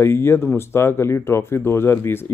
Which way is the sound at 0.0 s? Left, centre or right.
Left.